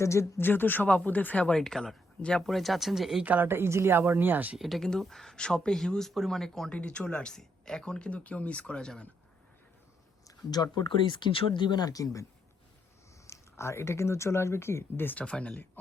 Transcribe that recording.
যেহেতু সব আপুদের ফেভারিট কালার, যে আপুরা চাচ্ছেন যে এই কালারটা ইজিলি আবার নিয়ে আসি, এটা কিন্তু শপে হিউজ পরিমাণে কোয়ান্টিটি চলে আসছে, এখন কিন্তু কেউ মিস করা যাবে না। ঝটপট করে স্ক্রিনশট দিবেন আর কিনবেন। আর এটা কিন্তু চলে আসবে কি ড্রেসটা ফাইনালি।